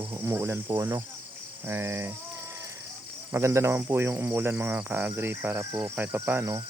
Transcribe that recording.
Umuulan po, no. Eh, maganda naman po yung umulan, mga ka-agri, para po kahit papano.